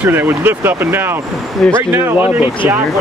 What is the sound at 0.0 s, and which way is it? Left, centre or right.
Speech, right.